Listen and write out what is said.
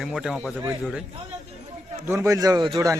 हे मोठ्या मापाचं बैल जोड आहे. दोन बैल जोड.